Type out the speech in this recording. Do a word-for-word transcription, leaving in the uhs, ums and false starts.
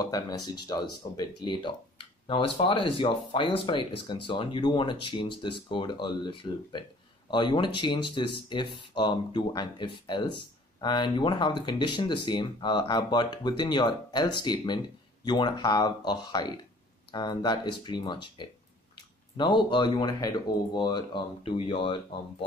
That message does a bit later. Now, as far as your fire sprite is concerned, you do want to change this code a little bit. Uh, you want to change this if um, to an if else, and you want to have the condition the same, uh, uh, but within your else statement, you want to have a hide, and that is pretty much it. Now, uh, you want to head over um, to your um,